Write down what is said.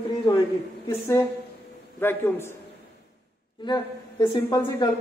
Increase होएगी, किससे? Vacuum से। क्लियर? ये सिंपल सी।